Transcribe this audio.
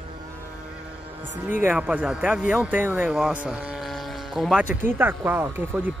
Se liga aí, rapaziada. Até avião tem no negócio, ó. Combate aqui em Itaquá, ó. Quem for de